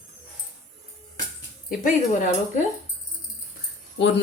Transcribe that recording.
இப்போ இது ஒரு அளவுக்கு ஒரு